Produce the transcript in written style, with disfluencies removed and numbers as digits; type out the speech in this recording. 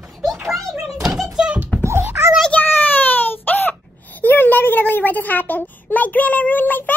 Be quiet, Grandma's such a jerk. Oh my gosh! You're never gonna believe what just happened. My grandma ruined my